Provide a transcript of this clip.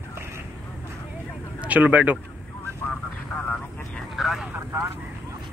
चलो बैठो।